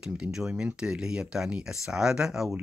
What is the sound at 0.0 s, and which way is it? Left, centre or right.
Speech, centre.